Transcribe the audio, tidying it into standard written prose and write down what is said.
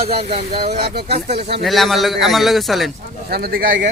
যান যান যান, আপনার কাছ থেকে সামনে। নাহলে আমার লগে চলেন। সামনের দিকে আইগেন।